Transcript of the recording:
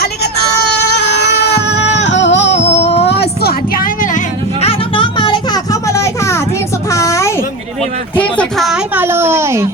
ありがとう โอ้โห สวัสดีไปไหนอ่ะน้องๆมาเลยค่ะ เข้ามาเลยค่ะ ทีมสุดท้าย ทีมสุดท้ายมาเลย